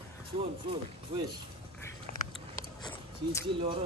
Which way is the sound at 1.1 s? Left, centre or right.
Centre.